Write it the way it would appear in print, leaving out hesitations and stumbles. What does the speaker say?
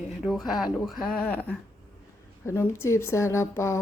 ดูค่ะ ดูค่ะ ขนมจีบซาลาเปา